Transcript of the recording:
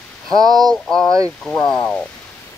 Howl, I Growl.